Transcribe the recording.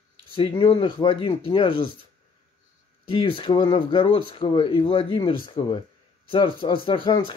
Соединенных в один княжеств Киевского, Новгородского и Владимирского, царств Астраханского.